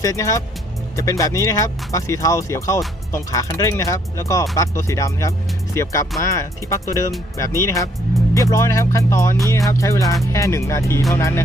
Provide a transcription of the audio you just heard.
เสร็จนะครับ จะเป็นแบบนี้นะครับปลั๊กสีเทาเสียบเข้าตรงขาคันเร่งนะครับ แล้วก็ปลั๊กตัวสีดำนะครับ เสียบกลับมาที่ปลั๊กตัวเดิมแบบนี้นะครับ เรียบร้อยนะครับ ขั้นตอนนี้นะครับใช้เวลาแค่ 1 นาทีเท่านั้นนะ